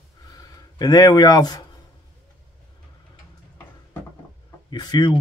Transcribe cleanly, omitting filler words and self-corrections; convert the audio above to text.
And there we have your fuel